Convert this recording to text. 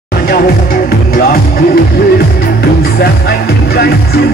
Nhau đừng làm phụ thêm, đừng xem anh như cánh chim.